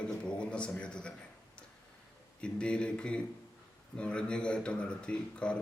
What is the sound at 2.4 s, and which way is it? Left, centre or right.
A man's voice, centre.